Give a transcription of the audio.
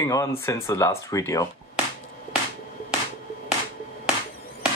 On since the last video.